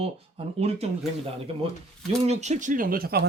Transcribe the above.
한 5, 6 정도 됩니다. 그러니까 뭐 6, 6, 7, 7 정도 적합한.